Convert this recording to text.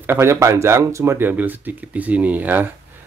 FA-nya panjang, cuma diambil sedikit di sini ya.